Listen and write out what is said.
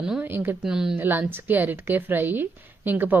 ఇంకా లంచ్కి అరటికాయ ఫ్రై, ఇంకా.